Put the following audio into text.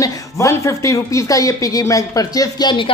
150 rupees का ये piggy bank purchase किया।